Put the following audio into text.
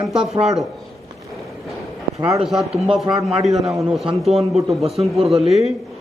ಎಂಥ ಫ್ರಾಡು ಸಹ ತುಂಬ ಫ್ರಾಡ್ ಮಾಡಿದ್ದಾನೆ ಅವನು ಸಂತು ಅಂದ್ಬಿಟ್ಟು ಬಸವನಪುರದಲ್ಲಿ.